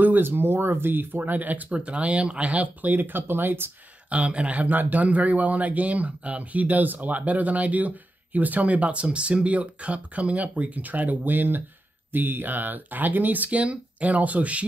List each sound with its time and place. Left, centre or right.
0.0 s speech: right
1.7 s speech: right
4.1 s speech: right